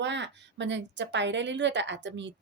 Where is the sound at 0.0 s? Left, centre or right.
Right.